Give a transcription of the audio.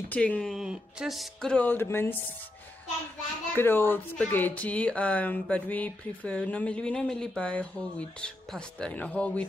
Eating just good old mince, good old spaghetti, but we normally buy whole wheat pasta, you know, whole wheat.